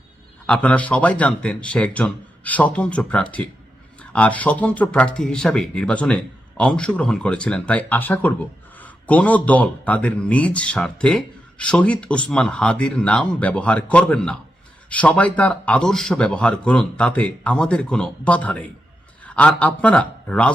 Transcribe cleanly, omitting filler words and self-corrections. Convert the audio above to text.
আপনারা সবাই জানতেন সে একজন স্বতন্ত্র প্রার্থী, আর স্বতন্ত্র প্রার্থী হিসাবে নির্বাচনে অংশগ্রহণ করেছিলেন। তাই আশা করব কোন দল তাদের নিজ স্বার্থে শহীদ উসমান হাদির নাম ব্যবহার করবেন না। সবাই তার আদর্শ ব্যবহার করুন, তাতে আমাদের কোনো বাধা নেই। আর আপনারা।